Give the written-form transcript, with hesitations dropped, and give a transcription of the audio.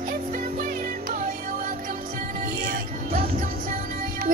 It's been waiting for you. Welcome to New York. Welcome to New York.